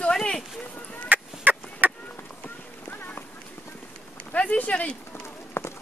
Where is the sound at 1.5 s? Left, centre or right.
Right.